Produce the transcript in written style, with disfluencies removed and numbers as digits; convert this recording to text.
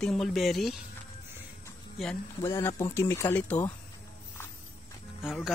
Mulberry. Yan, wala na pong chemical ito.